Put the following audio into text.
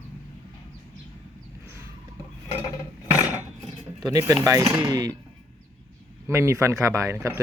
ตัวนี้เป็นใบที่ ไม่มีฟันคาบายนะครับ